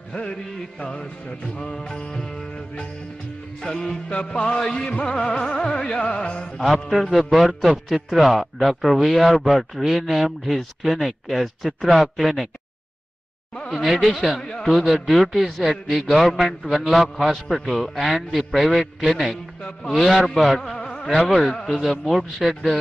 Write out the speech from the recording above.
After the birth of Chitra, Dr. V.R. Bhatt renamed his clinic as Chitra Clinic. In addition to the duties at the government Wenlock Hospital and the private clinic, V.R. Bhatt traveled to the Moodshed